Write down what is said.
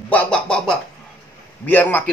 Babak-babak. Biar makin.